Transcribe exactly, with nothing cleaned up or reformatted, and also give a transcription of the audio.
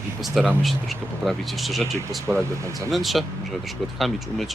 I postaramy się troszkę poprawić jeszcze rzeczy i poskładać do końca wnętrze. Może troszkę odchamić, umyć.